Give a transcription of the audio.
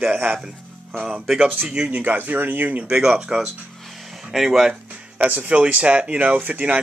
That happened. Big ups to union guys. If you're in a union, big ups, cuz. Anyway, that's a Phillies hat, you know, 59.